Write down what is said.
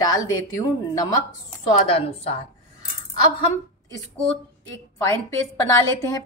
डाल देती हूँ नमक स्वाद अनुसार। अब हम इसको एक फाइन पेस्ट बना लेते हैं।